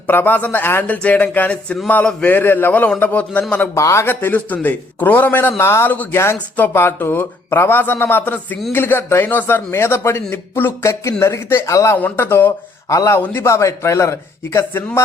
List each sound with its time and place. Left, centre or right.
0.1 s speech: left
3.8 s a man's voice: left
4.0 s speech: left
5.9 s speech: left
6.1 s a man's voice: left
11.7 s speech: left
11.9 s speech: left
12.9 s a man's voice: left
13.1 s a man's voice: left